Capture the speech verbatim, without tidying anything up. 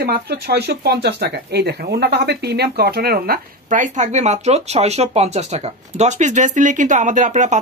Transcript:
মাত্র ছয়শো পঞ্চাশ টাকা। এই দেখেন ওড়নাটা হবে প্রিমিয়াম কটনের ওড়না, প্রাইস থাকবে মাত্র ছয়শো পঞ্চাশ টাকা। দশ পিস ড্রেস নিলে কিন্তু আমাদের আপনারা।